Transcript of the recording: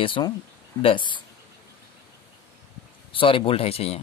લેશું 10. સોરી, ભૂલ થાય છે અહીંયા.